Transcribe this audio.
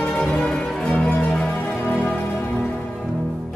(no speech)